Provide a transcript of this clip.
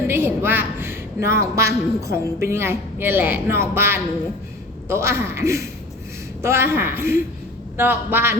ได้เห็นว่านอกบ้านของเป็นยังไงเนี่ยแหละ นอกบ้านหนู โต๊ะอาหาร โต๊ะอาหาร นอกบ้าน